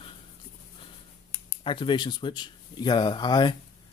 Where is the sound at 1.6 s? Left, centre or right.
Centre.